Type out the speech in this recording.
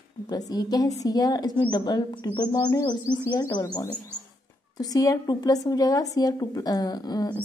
2+। ये क्या है, Cr इसमें double triple bond है और इसमें Cr double bond है, तो Cr2+ हो जाएगा, Cr2।